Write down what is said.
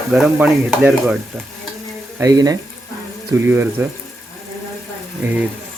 गरम पाणी घेतल्यासारखं वाटतं, आहे की नाही चुलीवरचं हे.